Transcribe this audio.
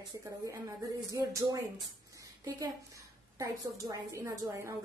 कैसे करोगे। Another is your joins, ठीक है, types of joins, inner join, outer।